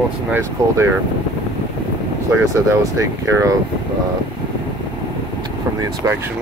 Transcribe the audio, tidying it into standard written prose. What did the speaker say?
Some nice cold air. So like I said, that was taken care of from the inspection.